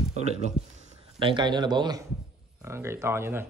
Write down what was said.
Rất đẹp luôn. Đây cây nữa là 4 này. Đó, cây to như thế này.